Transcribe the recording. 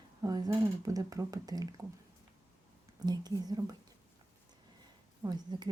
Але зараз буде про петельку, як її зробити. Ось.